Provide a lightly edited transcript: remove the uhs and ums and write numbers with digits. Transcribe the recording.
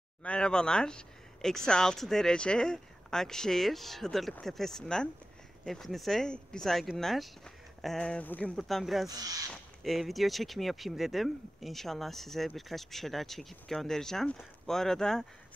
Merhabalar. -6 derece Akşehir Hıdırlık Tepesi'nden hepinize güzel günler. Bugün buradan biraz video çekimi yapayım dedim. İnşallah size birkaç bir şeyler çekip göndereceğim. Bu arada